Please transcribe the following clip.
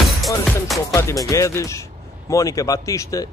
Ora, estamos com Fátima Guedes, Mónica Batista.